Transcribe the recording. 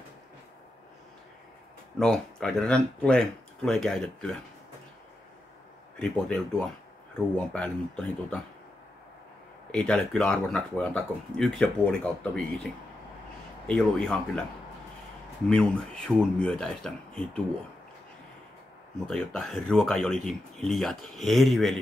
No, kai tätä tulee käytettyä, ripoteltua ruoan päälle, mutta niin ei tälle kyllä arvosanaksi voi antaa kuin 1,5/5. Ei ollut ihan kyllä minun suun myötäistä tuo. Mutta jotta ruoka ei olisi liian terveellistä.